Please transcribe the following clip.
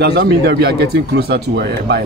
Does that mean that we are getting closer to a by?